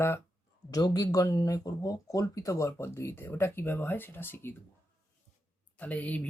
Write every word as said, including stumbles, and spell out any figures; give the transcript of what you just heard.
যৌগিক গড় নির্ণয় করব কল্পিত গড় পদ্ধতিতে, ওটা কীভাবে হয় সেটা শিখিয়ে দেবো। তাহলে এই।